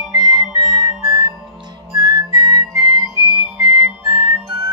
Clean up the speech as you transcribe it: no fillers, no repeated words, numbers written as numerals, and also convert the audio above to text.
(no speech)